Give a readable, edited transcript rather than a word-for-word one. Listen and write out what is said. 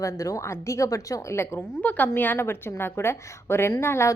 வந்துடும். அதிகபட்சம் இல்லை ரொம்ப கம்மியான பட்சம்னா கூட ஒரு 2 நாளாவது.